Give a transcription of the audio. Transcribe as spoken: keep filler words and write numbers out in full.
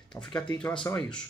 Então fique atento em relação a isso.